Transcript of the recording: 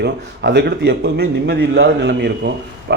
அதுக்கடுத்து எப்போவுமே நிம்மதி இல்லாத நிலைமை இருக்கும்.